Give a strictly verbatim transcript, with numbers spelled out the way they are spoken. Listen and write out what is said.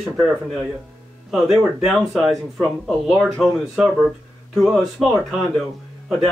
Paraphernalia. Uh, they were downsizing from a large home in the suburbs to a smaller condo uh, down.